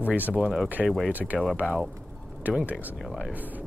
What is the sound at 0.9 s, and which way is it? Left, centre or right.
Speech, centre.